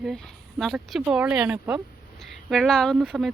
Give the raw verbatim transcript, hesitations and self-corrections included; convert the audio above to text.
നിറച്ച് പോളയാണ് ഇപ്പം. വെള്ളമാവുന്ന സമയത്ത്.